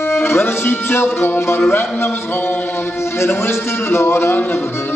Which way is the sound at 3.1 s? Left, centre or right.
Left.